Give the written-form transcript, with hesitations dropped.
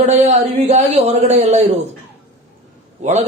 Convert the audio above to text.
ಒಳಗಡೆಯ ಅರಿವಿಗಾಗಿ ಹೊರಗಡೆ ಎಲ್ಲ ಇರುವುದು. ಒಳಗಡೆ.